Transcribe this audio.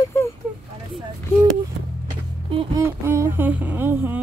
Para sa